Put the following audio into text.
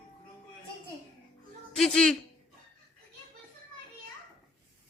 찌찌. 찌지.